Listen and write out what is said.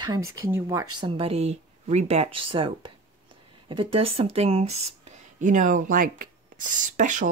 Times can you watch somebody rebatch soap? If it does something, you know, like special